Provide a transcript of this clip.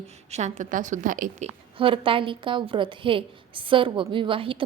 शांततासुद्धा येते. हरतालिका व्रत हे सर्व विवाहित.